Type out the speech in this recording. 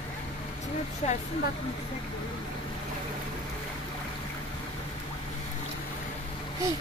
İçine düşersin bak yüksek.